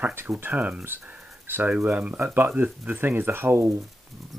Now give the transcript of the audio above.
Practical terms. So, but the thing is, the whole